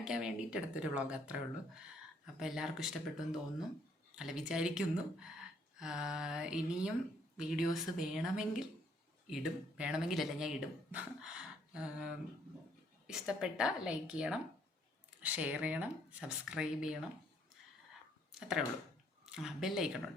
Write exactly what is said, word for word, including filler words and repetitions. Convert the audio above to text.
വേണ്ടിയിട്ട് എടുത്തൊരു വ്ളോഗ്, അത്രേ ഉള്ളൂ. അപ്പോൾ എല്ലാവർക്കും ഇഷ്ടപ്പെട്ടു എന്ന് തോന്നുന്നു, അല്ല വിചാരിക്കുന്നു. ഇനിയും വീഡിയോസ് വേണമെങ്കിൽ ഇടും, വേണമെങ്കിലല്ല ഞാൻ ഇടും. ഇഷ്ടപ്പെട്ട ലൈക്ക് ചെയ്യണം, ഷെയർ ചെയ്യണം, സബ്സ്ക്രൈബ് ചെയ്യണം, അത്രേ ഉള്ളൂ. ആ ബെല്ലൈക്കണുണ്ട്.